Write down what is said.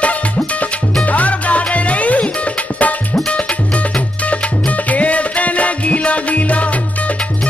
और क्या कह रही? के तैने गीलो गीलो।